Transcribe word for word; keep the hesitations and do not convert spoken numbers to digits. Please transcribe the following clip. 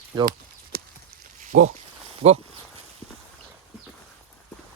જો, go go.